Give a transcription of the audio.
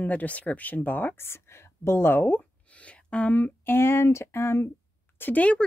In the description box below. Today we're